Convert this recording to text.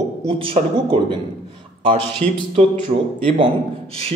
উৎসর্গ করবেন। আর শিবস্তোত্র এবং।